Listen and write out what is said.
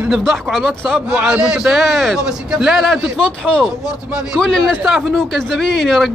نفضحكم على الواتساب وعلى المنتديات. لا لا، انتوا تفضحوا، كل الناس تعرف انهم كذابين يا رجال.